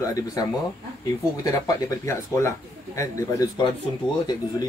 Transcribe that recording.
Ada bersama. Info kita dapat daripada pihak sekolah, daripada sekolah Dusun Tua, Cikgu Zuli.